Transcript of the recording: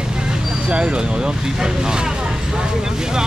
下一轮我用鸡腿哈。